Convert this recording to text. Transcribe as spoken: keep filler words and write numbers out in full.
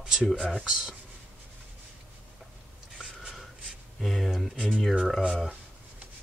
Two X, and in your uh,